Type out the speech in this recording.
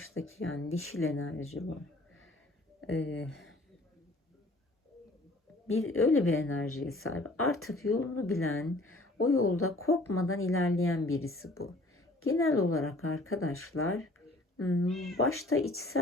Baştaki yani dişil enerji bu. Öyle bir enerjiye sahip. Artık yolunu bilen, o yolda korkmadan ilerleyen birisi bu. Genel olarak arkadaşlar, başta içsel